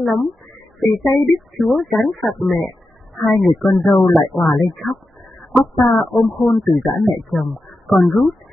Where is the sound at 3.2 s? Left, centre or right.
Centre.